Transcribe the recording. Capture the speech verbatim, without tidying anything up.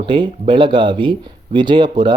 Belagavi, Vijayapura.